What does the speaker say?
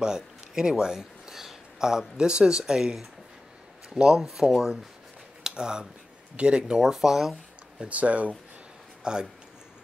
But anyway, this is a long form gitignore file, and so.